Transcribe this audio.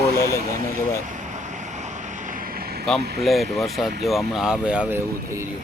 એટલે જેને કહેવાય કમ્પ્લેટ વરસાદ જો હમણાં આવે આવે એવું થઈ રહ્યું.